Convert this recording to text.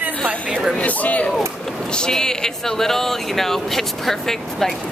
Is my favorite movie. She is a little, you know, pitch perfect, like.